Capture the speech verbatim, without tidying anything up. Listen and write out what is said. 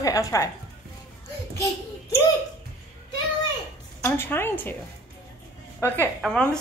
Okay, I'll try. Okay, do it. Do it. I'm trying to. Okay, I'm on the